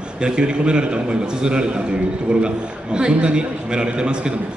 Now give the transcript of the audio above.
野球に込められた思いが綴られたというところが、ふんだんに込められてますけども。